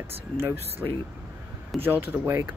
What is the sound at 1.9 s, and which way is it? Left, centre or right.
Speech, right.